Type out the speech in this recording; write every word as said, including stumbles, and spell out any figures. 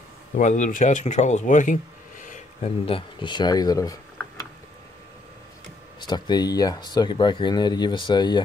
The way the little charge controller is working, and uh, just show you that I've stuck the uh, circuit breaker in there to give us a uh,